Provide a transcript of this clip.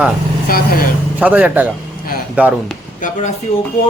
7000। 7000 টাকা। হ্যাঁ। দারুণ। তারপর আসছি ওপো।